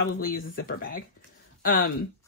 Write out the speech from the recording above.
Probably use a zipper bag.